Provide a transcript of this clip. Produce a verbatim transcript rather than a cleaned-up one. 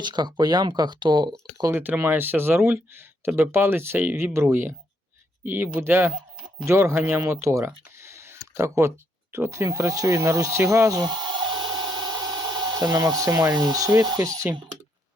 По ямках, то коли тримаєшся за руль, тебе палець цей вібрує. І буде дьоргання мотора. Так от, тут він працює на ручці газу. Це на максимальній швидкості.